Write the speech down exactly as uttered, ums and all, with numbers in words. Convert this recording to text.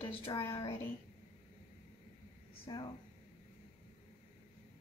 Is dry already. So.